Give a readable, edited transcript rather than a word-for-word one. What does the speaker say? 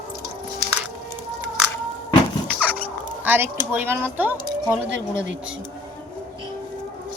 আর একটু পরিমাণ মতো হলুদের গুঁড়ো দিচ্ছি।